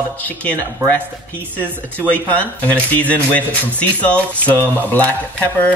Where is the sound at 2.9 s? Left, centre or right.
Left.